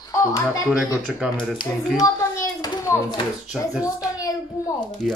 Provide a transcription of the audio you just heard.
Na którego czekamy rysunki. Złoto nie jest gumowe. Więc jest czaderski. Złoto nie jest gumowe.